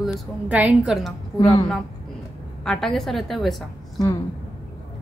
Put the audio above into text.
उसको ग्राइंड करना पूरा, अपना आटा कैसा रहता है वैसा।